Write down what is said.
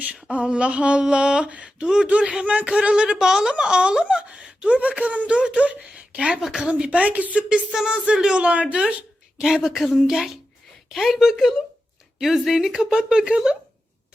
Allah Allah. Dur dur, hemen karaları bağlama, ağlama. Dur bakalım, dur dur. Gel bakalım bir, belki sürpriz sana hazırlıyorlardır. Gel bakalım, gel. Gel bakalım. Gözlerini kapat bakalım.